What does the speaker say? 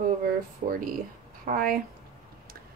over 40 pi.